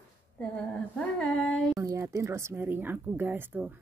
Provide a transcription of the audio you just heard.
Bye. Liatin rosemary-nya aku guys tuh.